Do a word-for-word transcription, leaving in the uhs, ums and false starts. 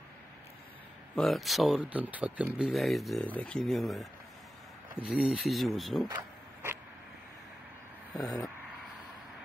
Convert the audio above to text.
وتصور نتفكر ببعيد لكن ذي تيزي وزو.